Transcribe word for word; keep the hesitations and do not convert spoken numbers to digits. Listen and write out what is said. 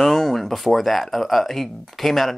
Known before that. Uh, uh, he came out of